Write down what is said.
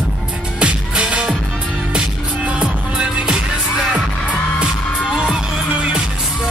Come on, come on, let me kiss that. Ooh, I know you missed that.